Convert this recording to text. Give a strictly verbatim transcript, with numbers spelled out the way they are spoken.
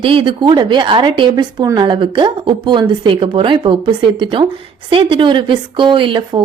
இது கூடவே அரை டேபிள் ஸ்பூன் அளவுக்கு உப்பு வந்து சேர்க்க போகிறோம். இப்போ உப்பு சேர்த்துட்டோம். சேர்த்துட்டு ஒரு விஸ்கோ இல்லை.